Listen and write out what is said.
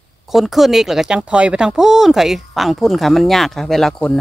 ขนขึ้นอีกแล้วก็จั่งถอยไปทางพุ้นค่ะ อีกฝั่งพุ้นค่ะ มันยากค่ะ เวลาขน